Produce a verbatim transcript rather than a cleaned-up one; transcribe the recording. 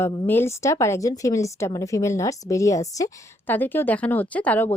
Mail staff আর একজন female staff মানে female nurse বেরিয়ে আসছে, তাদেরকেও দেখানো হচ্ছে, তারাও।